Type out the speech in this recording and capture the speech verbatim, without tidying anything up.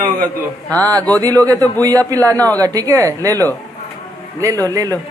होगा तो। हाँ गोदी लोगे तो बुइया पिलाना होगा, ठीक है? ले लो ले लो ले लो।